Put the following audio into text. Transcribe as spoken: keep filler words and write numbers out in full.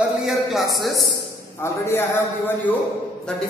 Earlier classes, already I have given you the.